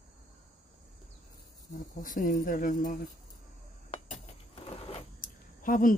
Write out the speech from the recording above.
고수님들을 막 화분.